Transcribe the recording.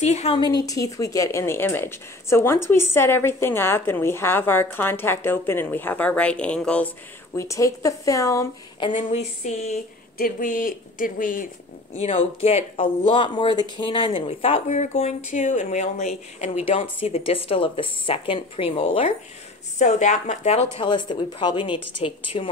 See how many teeth we get in the image. So once we set everything up and we have our contact open and we have our right angles, we take the film and then we see, did we get a lot more of the canine than we thought we were going to, and we don't see the distal of the second premolar. So that'll tell us that we probably need to take two more.